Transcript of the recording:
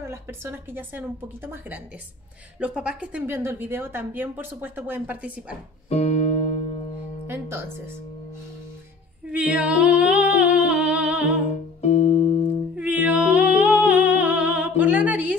Para las personas que ya sean un poquito más grandes. Los papás que estén viendo el video también, por supuesto, pueden participar. Entonces, via, via, por la nariz.